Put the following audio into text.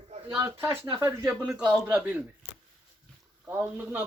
Yəni tək nəfər bunu qaldıra bilmir. Qalınlığına.